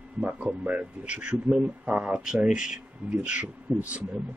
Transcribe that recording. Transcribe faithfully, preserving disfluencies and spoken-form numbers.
Ma kommę w wierszu siódmym, a część w wierszu ósmym.